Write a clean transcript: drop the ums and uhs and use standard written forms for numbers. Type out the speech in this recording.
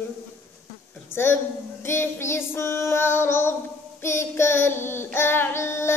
سبح اسم ربك الأعلى.